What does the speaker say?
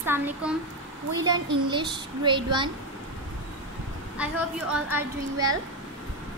Assalamualaikum. We learn English grade 1. I hope you all are doing well.